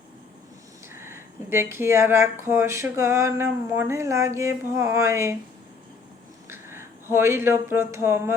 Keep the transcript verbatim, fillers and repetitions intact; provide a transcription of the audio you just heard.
দেখিয়া রাক্ষসগণ মনে লাগে ভয়, হইল প্রথম।